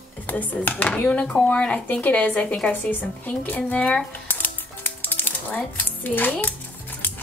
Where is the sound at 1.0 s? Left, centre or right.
Centre.